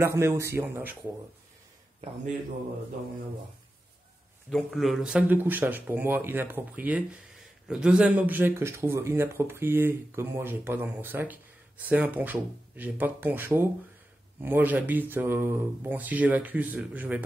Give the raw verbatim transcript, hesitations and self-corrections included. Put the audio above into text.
L'armée aussi en a, je crois. L'armée doit, doit en avoir. Donc le, le sac de couchage, pour moi, inapproprié. Le deuxième objet que je trouve inapproprié, que moi j'ai pas dans mon sac, c'est un poncho. J'ai pas de poncho. Moi j'habite, euh, bon, si j'évacue, je vais